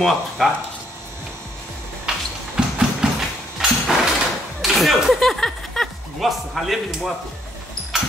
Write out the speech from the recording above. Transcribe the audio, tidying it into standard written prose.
Moto, tá? Meu! Nossa, ralei de moto.